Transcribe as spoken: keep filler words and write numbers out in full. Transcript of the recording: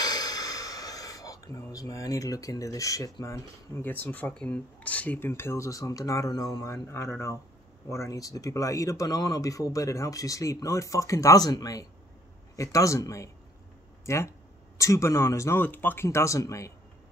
Fuck knows, man. I need to look into this shit, man. And get some fucking sleeping pills or something. I don't know, man. I don't know what I need to do. People are like, eat a banana before bed, it helps you sleep. No, it fucking doesn't, mate. It doesn't, mate. Yeah? Two bananas. No, it fucking doesn't, mate.